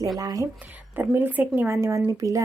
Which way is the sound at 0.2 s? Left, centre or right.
Right.